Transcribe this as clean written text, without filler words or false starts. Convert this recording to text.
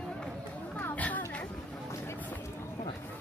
엄마 아빠는?